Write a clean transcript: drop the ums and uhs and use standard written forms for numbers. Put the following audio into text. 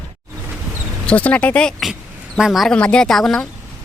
చూస్తున్నట్టయితే మన మార్గం మధ్యలో అయితే ఆగున్నాం.